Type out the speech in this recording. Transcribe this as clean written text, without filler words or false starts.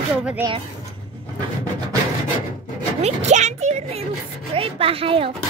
Over there. We can't even scrape a hail.